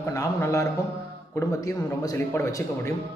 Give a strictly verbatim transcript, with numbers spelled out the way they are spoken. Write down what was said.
நாமும் நல்லா இருப்போம், குடும்பத்தையும் ரொம்ப செழிப்போடு வச்சுக்க முடியும்.